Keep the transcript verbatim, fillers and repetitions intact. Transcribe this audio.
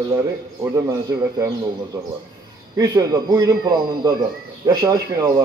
Orada mənzillə təmin olunacaqlar. Bir sözlə, bu ilin planında da yaşayış binaları.